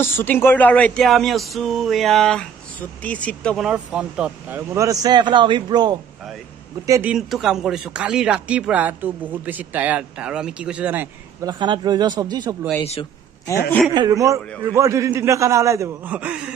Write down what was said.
Shooting কৰিলো আৰু এতিয়া আমি আছো এয়া জ্যোতি চিত্ৰবনৰ ফ্ৰণ্টত আৰু মোৰ লগত আছে এফালে অভি ব্ৰ। গোটেই দিনটো কাম কৰিছো কালি ৰাতিৰ পৰা, তো বহুত বেছি টায়াৰ্ড। আৰু আমি কি কৈছো জানাই, এইফালে খানাত ৰৈ যোৱা চব্জি চব লৈ আহিছো। ৰুমৰ দুদিন তিনিদিনৰ খানা ওলাই যাব।